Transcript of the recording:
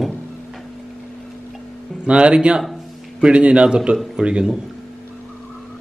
നാരങ്ങ പിഴിഞ്ഞ് ഇതിനകത്തോട്ട് ഒഴിക്കുന്നു.